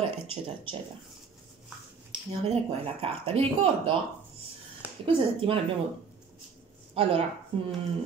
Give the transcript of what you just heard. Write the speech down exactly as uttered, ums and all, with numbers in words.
Eccetera eccetera. Andiamo a vedere qual è la carta. Vi ricordo che questa settimana abbiamo, allora, mm,